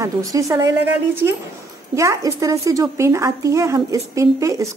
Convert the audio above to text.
दूसरी सिलाई लगा लीजिए, या इस तरह से जो पिन आती है हम इस पिन पे इसको।